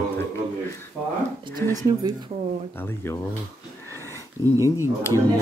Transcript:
Ještě mě s ním vyfoť. Ale jo. Díky.